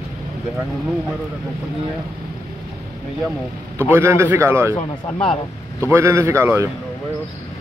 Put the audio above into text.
Dejan un número de la compañía, me llamó. ¿Tú puedes identificarlo a ellos? Personas armadas. ¿Tú puedes identificarlo a ellos? Lo veo.